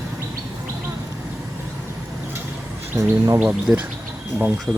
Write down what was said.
সেই নবাবদের বংশ।